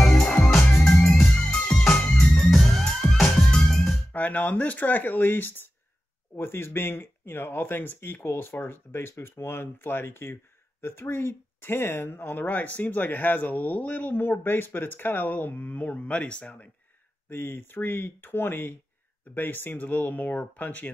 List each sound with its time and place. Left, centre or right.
0.0 s music: centre
4.1 s speech: left
17.3 s speech: left